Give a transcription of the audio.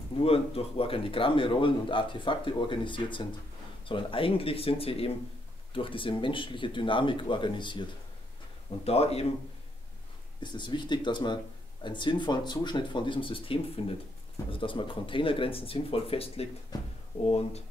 Nur durch Organigramme, Rollen und Artefakte organisiert sind, sondern eigentlich sind sie eben durch diese menschliche Dynamik organisiert. Und da eben ist es wichtig, dass man einen sinnvollen Zuschnitt von diesem System findet. Also dass man Containergrenzen sinnvoll festlegt und